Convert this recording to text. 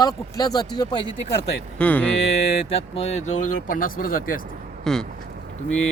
मला कुठल्या जातीचं पाहिजे ते करता येते. म्हणजे त्यात मग जवळजवळ 50 वर जाती असतील. तुम्ही.